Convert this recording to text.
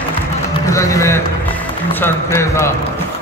회장님의 힘찬 폐사.